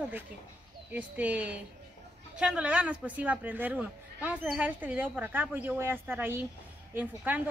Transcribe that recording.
De que echándole ganas, pues sí va a aprender uno. Vamos a dejar este video por acá, pues yo voy a estar ahí enfocando.